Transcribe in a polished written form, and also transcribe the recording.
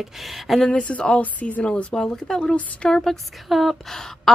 And then this is all seasonal as well. Look at that little Starbucks cup.